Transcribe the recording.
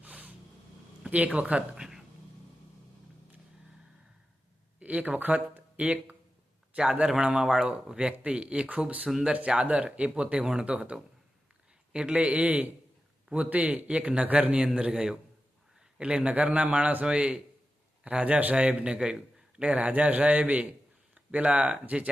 એક વખત એક ચાદર વણવાવાળો વ્યક્તિ એ ખૂબ સુંદર ચાદર એ પોતે વણતો હતો. એટલે એ પોતે એક નગરની અંદર ગયો. એટલે નગરના માણસોએ રાજા સાહેબને કહ્યું. એટલે રાજા સાહેબે પેલા જે